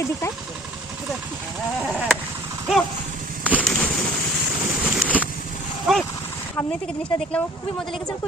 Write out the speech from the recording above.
এদিকটায়। সামনে থেকে জিনিসটা দেখলাম, খুবই মজা লেগেছে। খুবই।